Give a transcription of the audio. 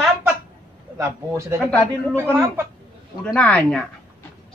Mampet. Lah buset. Kan tadi lu kan mampet. Udah nanya.